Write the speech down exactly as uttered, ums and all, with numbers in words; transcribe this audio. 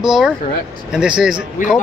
Blower? Correct. And this is We Cobra.